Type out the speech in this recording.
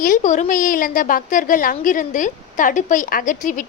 பொறுமையை இழந்த பக்தர்கள் அங்கிருந்து தடுப்பை அகற்றிவிட்டனர்.